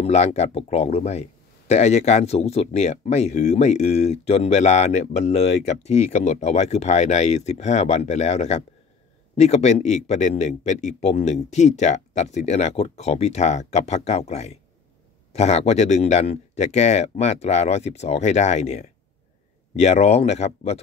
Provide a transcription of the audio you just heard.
ล้างการปกครองหรือไม่ แต่อัยการสูงสุดเนี่ยไม่หือไม่อือจนเวลาเนี่ยมันเลยกับที่กำหนดเอาไว้คือภายใน 15 วันไปแล้วนะครับ นี่ก็เป็นอีกประเด็นหนึ่งเป็นอีกปมหนึ่งที่จะตัดสินอนาคตของพิธากับพรรคก้าวไกล ถ้าหากว่าจะดึงดันจะแก้มาตรา 112 ให้ได้เนี่ยอย่าร้องนะครับว่า